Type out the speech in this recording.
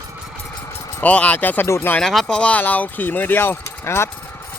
ก็อาจจะสะดุดหน่อยนะครับ เพราะว่าเราขี่มือเดียวนะครับ